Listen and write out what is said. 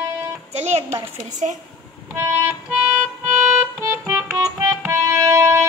चलिए एक बार फिर से।